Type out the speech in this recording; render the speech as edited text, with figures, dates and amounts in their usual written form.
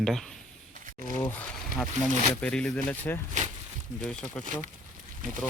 તો હાથમાં મોજા પહેરી લીધેલા છે, જોઈ શકો છો મિત્રો.